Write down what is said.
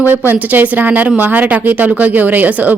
वय 45, राहणार महार टाकळी, तालुका गेवराई असं.